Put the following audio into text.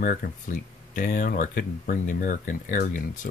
American fleet down, or I couldn't bring the American air units.